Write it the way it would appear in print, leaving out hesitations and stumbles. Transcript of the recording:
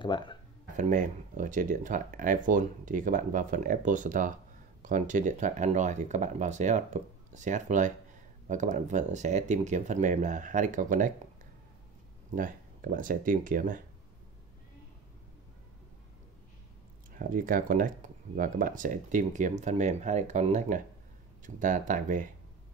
Các bạn phần mềm ở trên điện thoại iPhone thì các bạn vào phần Apple Store, còn trên điện thoại Android thì các bạn vào CH Play và các bạn vẫn sẽ tìm kiếm phần mềm là HDK Connect. Đây, các bạn sẽ tìm kiếm này, HDK Connect, và các bạn sẽ tìm kiếm phần mềm HDK Connect này, chúng ta tải về.